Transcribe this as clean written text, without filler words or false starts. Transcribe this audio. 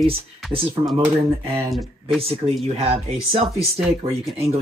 This is from Amodin, and basically you have a selfie stick where you can angle